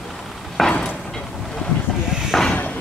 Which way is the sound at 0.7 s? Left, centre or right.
Centre.